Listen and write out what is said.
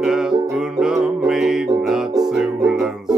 Där under midnattssolens.